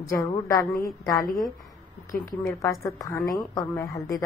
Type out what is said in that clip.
ज़रूर डालिए, क्योंकि मेरे पास तो था नहीं और मैं हल्दी।